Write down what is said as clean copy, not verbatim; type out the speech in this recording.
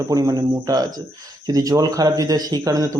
পরিমাণে মোটা আছে। যদি জল খারাপ যদি হয় সেই কারণে।